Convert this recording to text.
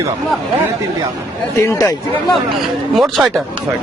তিনটাই, মোট ছয়টা।